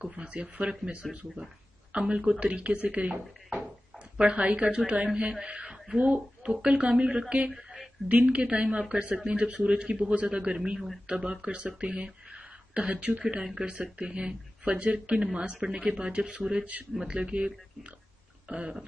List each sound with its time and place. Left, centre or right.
0.0 s a woman's voice: right
4.6 s a woman's voice: right
4.9 s a woman's voice: right
7.5 s a sound: centre
8.1 s a woman's voice: right
9.5 s a woman's voice: right
16.9 s speech: centre
17.2 s a woman's voice: right
18.5 s a woman's voice: right